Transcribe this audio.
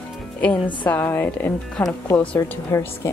inside and kind of closer to her skin.